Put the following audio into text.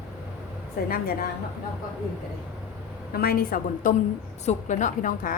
ใส่น้ำยานางเนาะพี่น้องก่อนอื่นก็ได้ หน่อไม้นี่สาวบนต้มสุกแล้วเนาะพี่น้องค่ะ